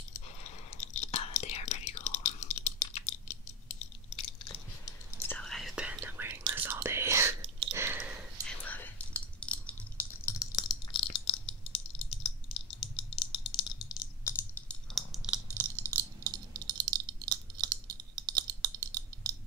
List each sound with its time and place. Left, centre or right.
0.4 s whispering: left
4.8 s whispering: centre
18.1 s clicking: centre